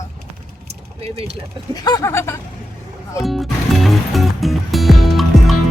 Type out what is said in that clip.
वेळ भेटला तर.